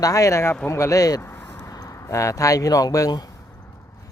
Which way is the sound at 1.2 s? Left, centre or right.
Left.